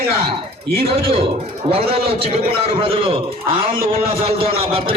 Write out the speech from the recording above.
ఈ రోజు వరదల్లో చిక్కుకున్నారు ప్రజలు. ఆనంద ఉల్లాసాలతో నా బర్త్డే.